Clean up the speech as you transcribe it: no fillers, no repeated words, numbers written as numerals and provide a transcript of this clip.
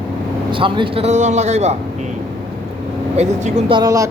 সামনে স্টার্টার যখন লাগাইবা, এই যে চিকুন তারালা।